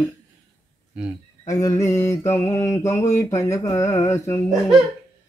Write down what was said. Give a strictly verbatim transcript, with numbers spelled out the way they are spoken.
Agani tongmung tongwi phailaka chwngbo.